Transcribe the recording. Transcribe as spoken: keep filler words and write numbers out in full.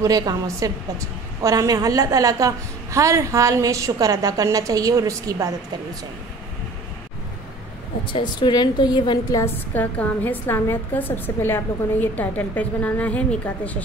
बुरे कामों से बचें और हमें अल्लाह ताला का हर हाल में शुक्र अदा करना चाहिए और उसकी इबादत करनी चाहिए। अच्छा स्टूडेंट, तो ये वन क्लास का काम है इस्लामियात का। सबसे पहले आप लोगों ने ये टाइटल पेज बनाना है, मीक़ात।